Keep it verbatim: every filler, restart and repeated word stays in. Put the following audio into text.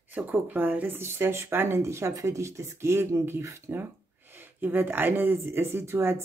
So, guck mal, das ist sehr spannend. Ich habe für dich das Gegengift, ne? Hier wird eine Situation